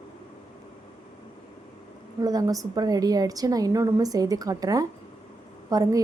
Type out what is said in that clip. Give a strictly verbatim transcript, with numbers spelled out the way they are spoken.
அவ்வளோதாங்க, சூப்பராக ரெடி ஆகிடுச்சு. நான் இன்னொன்றுமே செய்து காட்டுறேன் பாருங்கள்.